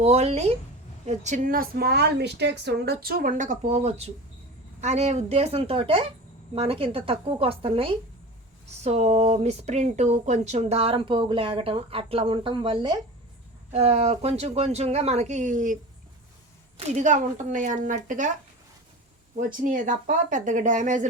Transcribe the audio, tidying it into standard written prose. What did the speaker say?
Only చిన్న small mistakes ఉండొచ్చు, ఉండకపోవచ్చు అనే ఉద్దేశంతో మనకి ఇంత తక్కువకు వస్తున్నాయి. సో మిస్ప్రింట్, కొంచెం దారం పోగులేగటం అట్లా ఉండటం వల్లే కొంచెం కొంచెంగా మనకి ఇదిగా ఉంటున్నాయి అన్నట్టుగా వచ్చినాయి తప్ప పెద్దగా డ్యామేజ్.